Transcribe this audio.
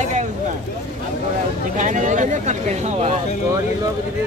गए उसमें।